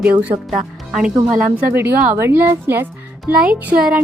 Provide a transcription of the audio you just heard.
देऊ शकता. आणि तुम्हाला आमचा व्हिडिओ आवडला असल्यास लाईक, शेअर आणि